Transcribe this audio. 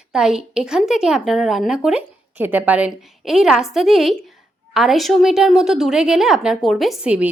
তাই এখান থেকে আপনারা রান্না করে খেতে পারেন। এই রাস্তা দিয়েই 250 মিটার মতো দূরে গেলে আপনার পড়বে সি বিচ।